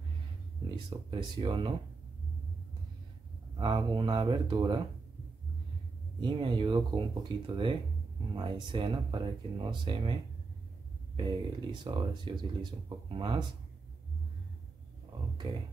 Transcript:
Listo, presiono, hago una abertura y me ayudo con un poquito de maicena para que no se me pegue. Listo, ahora sí utilizo un poco más. Ok.